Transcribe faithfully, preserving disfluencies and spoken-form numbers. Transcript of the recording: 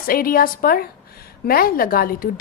Areas पर मैं लगा लेती हूँ।